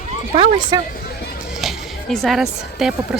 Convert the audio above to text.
Купалися. І зараз те попросила.